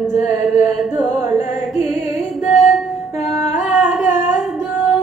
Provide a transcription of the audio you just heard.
ಪಂಜರದೊಳಗಿದ್ದ ರಾಗದು.